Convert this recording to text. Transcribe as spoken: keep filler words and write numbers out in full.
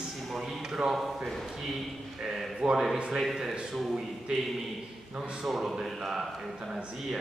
Libro per chi eh, vuole riflettere sui temi non solo della eutanasia.